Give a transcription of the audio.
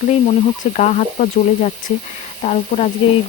মনে হচ্ছে গা হাত পা জ্বলে যাচ্ছে। তার উপর আজকে এই